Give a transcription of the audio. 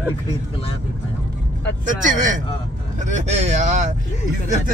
खरीद के लाया फिर खाया हूँ। अच्छा। सच्ची में? अरे यार।